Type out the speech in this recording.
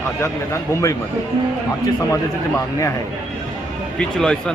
आझाद मैदान, मुंबईमध्ये. आमची समाजाची जी मागणी आहे, पिच.